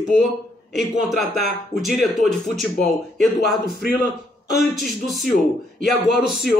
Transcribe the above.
Em contratar o diretor de futebol Eduardo Freeland antes do CEO. E agora o CEO